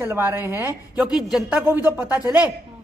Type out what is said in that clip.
चलवा रहे हैं, क्योंकि जनता को भी तो पता चले।